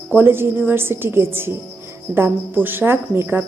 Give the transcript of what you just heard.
College university গেছি, দামি পোশাক, মেকআপ।